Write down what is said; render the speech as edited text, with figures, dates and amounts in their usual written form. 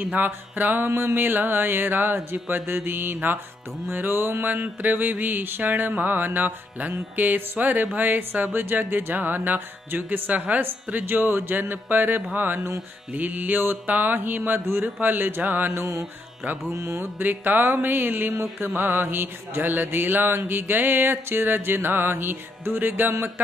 राम मिलाय राजपद दीन्हा। तुमरो मंत्र विभीषण माना, लंकेश्वर भय सब जग जाना। जुग सहस्त्र जो जन पर भानु, लील्यो ताहि मधुर फल जानु। प्रभु मुद्रिका मेलि मुख माही, जलधि लांघि गए अचरज नाही। दुर्गम।